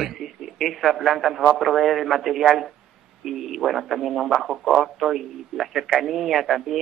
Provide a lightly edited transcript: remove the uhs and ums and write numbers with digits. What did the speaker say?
Sí. Esa planta nos va a proveer el material y bueno, también a un bajo costo y la cercanía también.